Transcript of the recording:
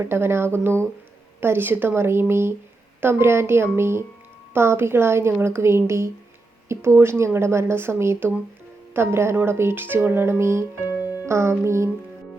പ്പെട്ടവനാകുന്നു. പരിശുദ്ധ മറിയമേ, തമ്പുരാന്റെ അമ്മേ, പാപികളായ ഞങ്ങൾക്ക് വേണ്ടി ഇപ്പോഴും ഞങ്ങളുടെ മരണസമയത്തും തമ്പുരാനോട് അപേക്ഷിച്ചു കൊള്ളണമേ. ആമീൻ.